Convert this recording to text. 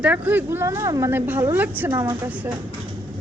দেখো এগুলো না মানে ভালো লাগছে না আমার কাছে।